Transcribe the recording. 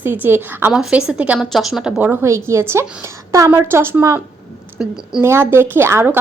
যে আমার ফেসের থেকে আমার চশমাটা বড় হয়ে গিয়েছে। তো আমার চশমা নেয়া দেখে আরও।